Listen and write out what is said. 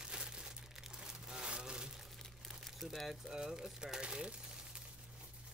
2 bags of asparagus.